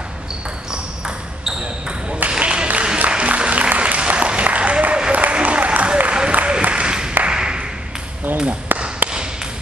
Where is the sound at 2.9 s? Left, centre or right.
Right.